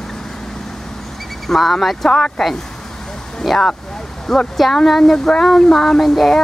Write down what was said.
Mama talking. Yep. Look down on the ground, Mom and Dad.